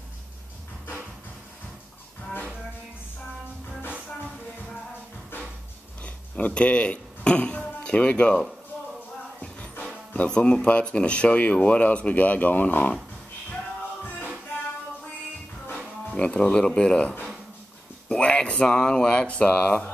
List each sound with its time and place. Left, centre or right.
6.0 s speech: left
9.4 s music: left
10.1 s speech: centre
16.1 s speech: centre